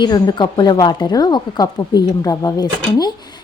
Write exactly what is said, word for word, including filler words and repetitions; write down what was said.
రెండు కప్పుల వాటరు, ఒక కప్పు బియ్యం రవ్వ వేసుకుని.